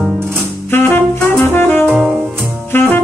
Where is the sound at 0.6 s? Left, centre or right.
Left.